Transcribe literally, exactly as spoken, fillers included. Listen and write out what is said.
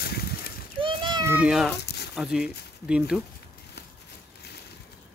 ধুনীয়া আজি দিনটো।